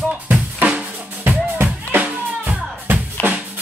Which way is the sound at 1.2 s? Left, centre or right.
Right.